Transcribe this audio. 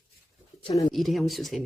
저는 일회용 수세미.